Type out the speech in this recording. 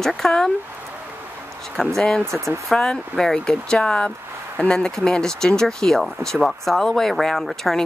Ginger, come. She comes in, sits in front, very good job. And then the command is Ginger heel, and she walks all the way around, returning.